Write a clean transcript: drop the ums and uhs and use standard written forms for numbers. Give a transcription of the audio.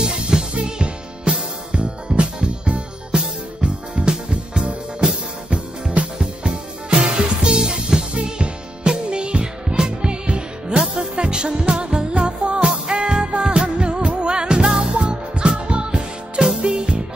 In me, the perfection of a love forever new, and I want to be.